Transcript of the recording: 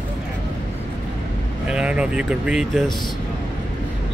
And I don't know if you could read this.